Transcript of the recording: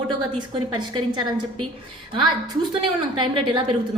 మోటోగా తీసుకొని పరిష్కరించారని చెప్పి చూస్తూనే ఉన్నాం క్రైమ్ రేట్ ఎలా పెరుగుతుందో.